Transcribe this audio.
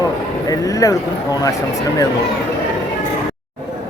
എല്ലാവർക്കും ഓണാശംസകൾ നേർന്നു.